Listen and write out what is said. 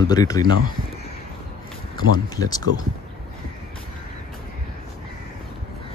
Mulberry tree now. Come on, let's go.